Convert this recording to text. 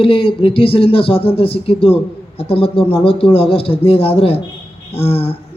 ಇಲ್ಲಿ ಬ್ರಿಟಿಷರಿಂದ ಸ್ವಾತಂತ್ರ್ಯ ಸಿಕ್ಕಿದ್ದು 1947 ಆಗಸ್ಟ್ 15 ಆದರೆ.